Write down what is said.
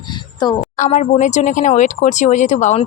তো আমার বোনের জন্য এখানে ওয়েট করছি, ও যেহেতু বাউন।